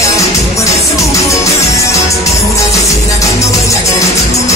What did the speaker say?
Mueve ese pum pum girl. Es una asesina cuando baila, quiere que todo el mundo.